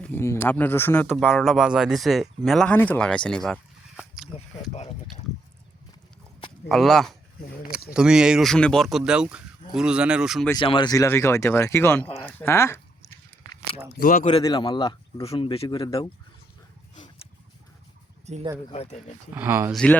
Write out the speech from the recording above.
আপনার রসুনের তো 12টা বাজায় দিছে, মেলাখানি তো লাগাইছেন এবার। আল্লাহ তুমি এই রসুনে বরকত দাও, গুরু জানে রসুন বেশি আমার জিলাপি খাওয়াইতে পারে, কি কন? হ্যাঁ, দোয়া করে দিলাম, আল্লাহ রসুন বেশি করে দাও। জিলাপি খাওয়াইতে। হ্যাঁ, জিলাপি।